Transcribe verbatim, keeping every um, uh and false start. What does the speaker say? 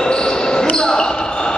Müller.